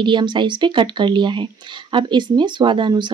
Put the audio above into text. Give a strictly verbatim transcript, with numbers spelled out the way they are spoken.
Medium size पे cut कर लिया है। अब इसमें स्वाद अनुसार।